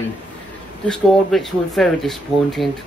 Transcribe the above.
The squad, which was very disappointing.